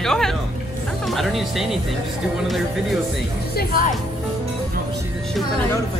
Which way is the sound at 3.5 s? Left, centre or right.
Left.